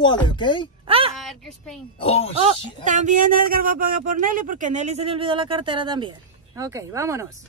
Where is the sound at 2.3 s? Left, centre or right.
Right.